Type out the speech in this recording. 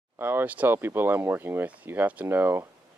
I always tell people I'm working with, you have to know